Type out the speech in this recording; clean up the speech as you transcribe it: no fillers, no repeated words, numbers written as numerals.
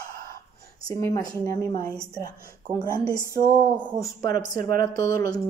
Sí me imaginé a mi maestra con grandes ojos para observar a todos los